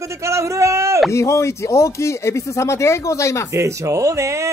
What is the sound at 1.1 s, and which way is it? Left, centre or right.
Speech, left.